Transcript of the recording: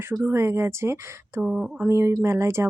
শুরু হয়ে গেছে। তো আমি ওই মেলায় যাব।